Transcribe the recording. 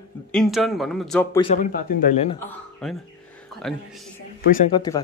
Intern भनौँ न, जब पैसा पनि पाएको थियो नि दाइले, होइन? होइन, अनि पैसा कति पाएको?